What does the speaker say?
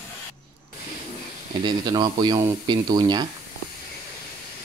And then ito naman po yung pinto niya.